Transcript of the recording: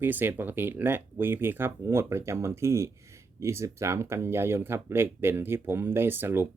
พิเศษปกติและ VIP ครับ งวดประจำวันที่ 23 กันยายนครับ เลขเด่นที่ผมได้สรุป